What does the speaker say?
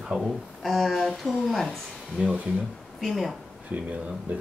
How old? 2 months. Male or female? Female. Female. Huh?